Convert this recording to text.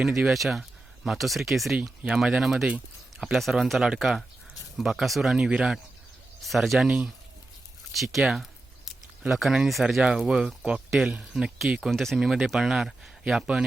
दिव्याच्या मातोश्री केसरी या मैदानामध्ये आपल्या सर्वांचा लाडका बकासूर आणि विराट, सर्जानी चिक्या, लखन आणि सर्जा व कॉकटेल नक्की कोणत्या सेमीमध्ये पळणार हे आपण.